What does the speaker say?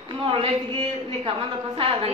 Mole tiki nika manda pasada.